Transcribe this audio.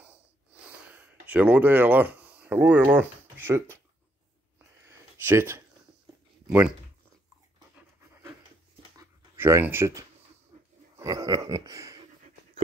Say hello to Ella. Hello, Ella. Sit. Sit. Moon. Shine, sit.